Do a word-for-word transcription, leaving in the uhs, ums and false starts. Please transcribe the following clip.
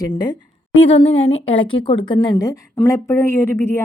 ഉണ്ട്. ഇനി ഇതൊന്ന് ഞാൻ ഇളക്കി കൊടുക്കുന്നുണ്ട്. നമ്മളെപ്പോഴും ഈ ഒരു ബിരിയാണി.